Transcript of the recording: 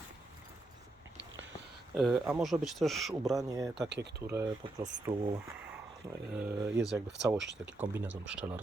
A może być też ubranie takie, które po prostu jest jakby w całości taki kombinezon pszczelarski.